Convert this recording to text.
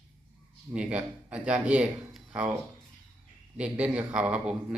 นี่ก็อาจารย์เอเขา เด็กเด่นกับเขาครับผม